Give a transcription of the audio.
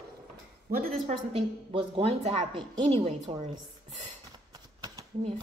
What did this person think was going to happen anyway, Taurus? Give me a